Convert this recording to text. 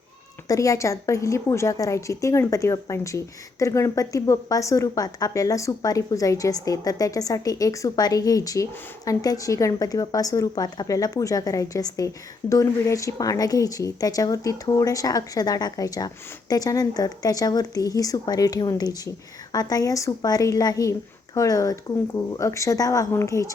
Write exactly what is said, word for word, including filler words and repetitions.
तर याच्यात पहिली पूजा करायची ती गणपती बाप्पांची. तर गणपती बाप्पा स्वरूपात आपल्याला सुपारी पूजायची असते. तर त्याच्यासाठी एक सुपारी घ्यायची आणि त्याची गणपती बाप्पा स्वरूपात आपल्याला पूजा करायची असते. दोन विड्याची पानं घ्यायची, त्याच्यावरती थोड्याशा अक्षदा टाकायच्या, त्याच्यानंतर त्याच्यावरती ही सुपारी ठेवून द्यायची. आता या सुपारीलाही हळद, कुंकू, अक्षदा वाहून घ्यायच्या.